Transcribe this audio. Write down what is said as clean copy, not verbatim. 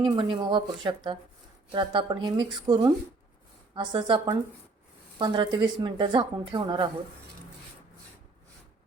निम्मं निम्मं वापरू शकता. तर आता आपण हे मिक्स करून असंच आपण 15 ते 20 मिनटं झाकून ठेवणार आहोत.